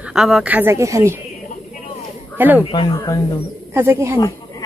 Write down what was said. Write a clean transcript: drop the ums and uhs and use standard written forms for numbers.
अब खाजा के खाने? हेलो, खाजा के खाने?